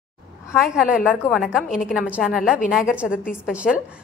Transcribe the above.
Hi hello எல்லாருக்கும் வணக்கம். இன்றைக்கி நம்ம சேனலில் விநாயகர் சதுர்த்தி ஸ்பெஷல்.